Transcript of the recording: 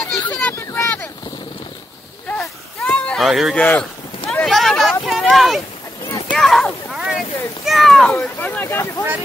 Sit up and grab him. All right, here we go. Go! All right, go! Oh my God, you're holding.